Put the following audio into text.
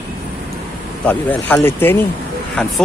طب يبقى الحل التاني هنفك.